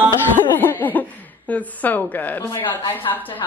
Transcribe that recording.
It's so good. Oh my god, I have to have